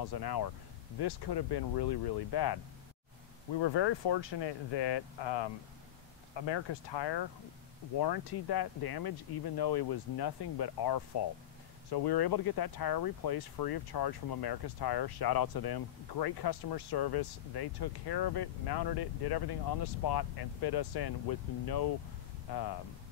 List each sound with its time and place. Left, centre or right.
0.0 s speech: left